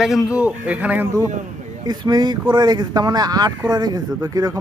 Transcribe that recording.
কিন্তু এখানে কিন্তু স্মৃতি করে রেখেছে, তার মানে আর্ট করে রেখেছে। তো কিরকম।